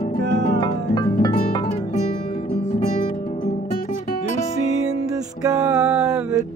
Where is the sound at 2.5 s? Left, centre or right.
Left.